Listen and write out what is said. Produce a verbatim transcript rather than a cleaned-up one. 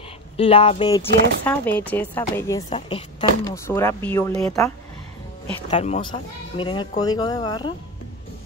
La belleza, belleza, belleza. Esta hermosura violeta. Está hermosa. Miren el código de barra.